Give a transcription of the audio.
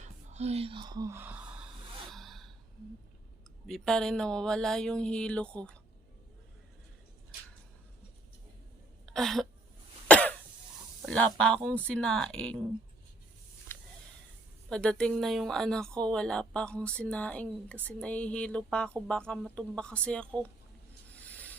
Ay, nako. Di pa rin nawawala yung hilo ko. Wala pa akong sinaing. Padating na yung anak ko, wala pa akong sinaing kasi nahihilo pa ako, baka matumba kasi ako.